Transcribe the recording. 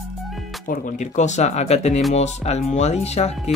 Por cualquier cosa. Acá tenemos almohadillas que